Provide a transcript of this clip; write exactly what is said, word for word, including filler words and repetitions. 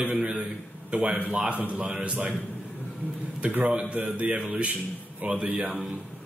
Even really the way of life of the loner, is like the growing, the, the evolution or the um.